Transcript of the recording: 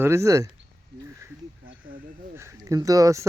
ধরেছে, কিন্তু অবস্থা।